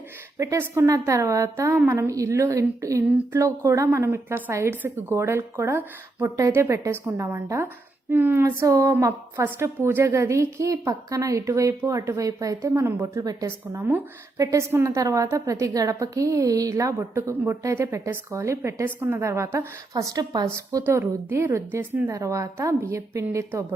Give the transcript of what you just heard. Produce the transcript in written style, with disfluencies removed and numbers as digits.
పెట్టేసుకున్న తర్వాత మనం ఇంట్లో కూడా మనం ఇట్లా సైడ్స్కి గోడలకు కూడా బొట్టు అయితే పెట్టేసుకుంటామంట. సో మా ఫస్ట్ పూజ గదికి పక్కన ఇటువైపు అటువైపు అయితే మనం బొట్లు పెట్టేసుకున్నాము. పెట్టేసుకున్న తర్వాత ప్రతి గడపకి ఇలా బొట్టు అయితే పెట్టేసుకోవాలి. పెట్టేసుకున్న తర్వాత ఫస్ట్ పసుపుతో రుద్దేసిన తర్వాత బియ్యపిండితో.